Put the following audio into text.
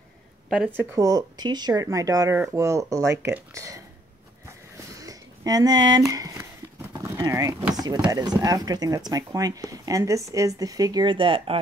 But it's a cool t-shirt. My daughter will like it. And then, all right, we'll see what that is after. I think that's my coin. And this is the figure that I